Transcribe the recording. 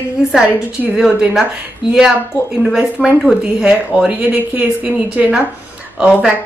ये सारी जो चीज़ें होती है ना, ये आपको इन्वेस्टमेंट होती है। और ये देखिए इसके नीचे ना।